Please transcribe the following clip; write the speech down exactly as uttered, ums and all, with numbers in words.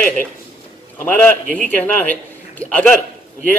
है। हमारा यही कहना है कि अगर ये।